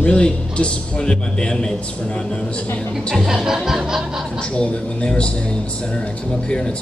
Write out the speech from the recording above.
Really disappointed my bandmates for not noticing it and taking control of it when they were standing in the center. I come up here and it's